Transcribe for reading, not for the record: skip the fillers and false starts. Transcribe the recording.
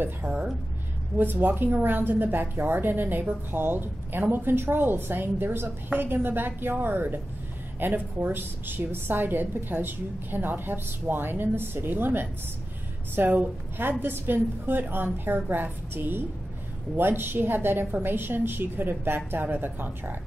With her, was walking around in the backyard, and a neighbor called animal control saying there's a pig in the backyard. And of course, she was cited because you cannot have swine in the city limits. So had this been put on paragraph D, once she had that information, she could have backed out of the contract.